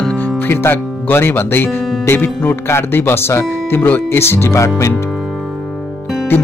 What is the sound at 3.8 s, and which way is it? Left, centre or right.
Speech, left.